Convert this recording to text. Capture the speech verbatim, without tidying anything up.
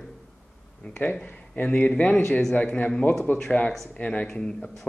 Okay, and the advantage is I can have multiple tracks and I can apply.